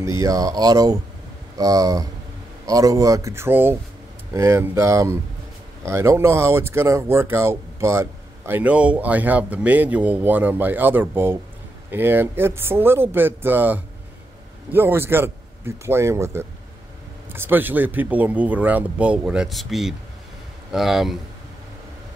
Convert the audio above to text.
The auto control, and I don't know how it's gonna work out, but I know I have the manual one on my other boat, and it's a little bit, you always got to be playing with it, especially if people are moving around the boat when at speed.